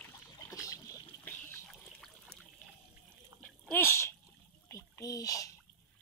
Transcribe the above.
Fish. Big fish.